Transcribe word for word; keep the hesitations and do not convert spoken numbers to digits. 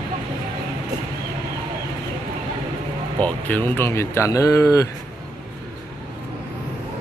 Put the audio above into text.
Bỏ kia luôn trong Việt Chăn ơi.